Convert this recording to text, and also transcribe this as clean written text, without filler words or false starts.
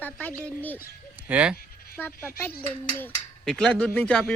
પપ્પા દૂધની. હે? પપ્પા દૂધની. એકલા દૂધની ચા પી.